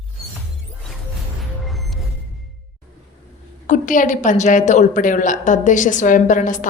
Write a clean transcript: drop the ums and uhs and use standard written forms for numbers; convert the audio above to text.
കുറ്റ്യാടി പഞ്ചായത്ത് ഉൾപ്പെടെയുള്ള തദ്ദേശ സ്വയംഭരണ.